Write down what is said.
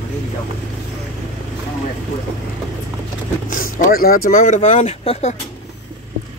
Alright lads, I'm out of the van.